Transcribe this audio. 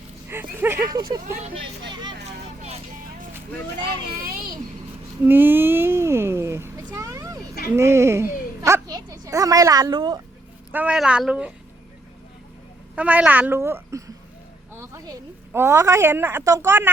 รู้ได้ไง นี่ ไม่ใช่ นี่ อ๊ะ เคสเฉยๆ ทำไมหลานรู้ทำไมหลานรู้ทำไมหลานรู้ อ๋อเขาเห็น อ๋อเขาเห็นตรงก้อน